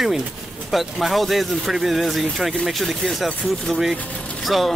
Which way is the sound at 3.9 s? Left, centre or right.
Left.